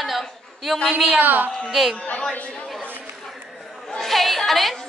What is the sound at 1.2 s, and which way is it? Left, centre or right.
Speech, right.